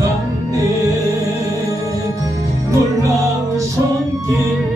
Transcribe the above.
놀라운 손길.